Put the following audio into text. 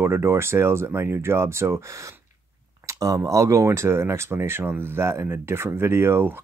Door-to-door sales at my new job. So I'll go into an explanation on that in a different video.